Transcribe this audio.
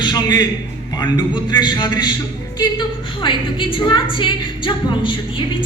সঙ্গে পাণ্ডুপুত্রের সাদৃশ্য। কিন্তু হয়তো কিছু আছে যা বংশ দিয়ে।